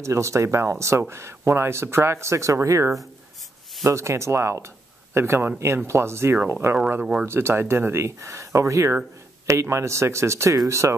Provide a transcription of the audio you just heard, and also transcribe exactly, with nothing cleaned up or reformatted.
It'll stay balanced. So when I subtract six over here, those cancel out. They become an n plus zero, or in other words, its identity. Over here, eight minus six is two, so